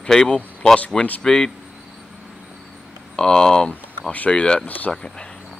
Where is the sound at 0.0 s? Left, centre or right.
Centre.